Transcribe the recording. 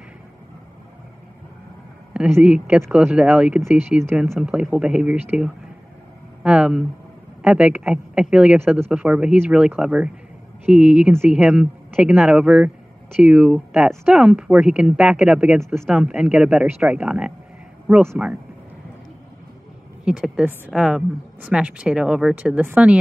And as he gets closer to Elle, you can see she's doing some playful behaviors too. Epic, I feel like I've said this before, but he's really clever. You can see him taking that over to that stump where he can back it up against the stump and get a better strike on it. Real smart. He took this smashed potato over to the sunny